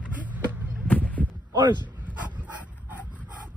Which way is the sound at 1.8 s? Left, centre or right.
Right.